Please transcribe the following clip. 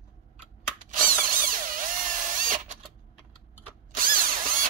(no speech)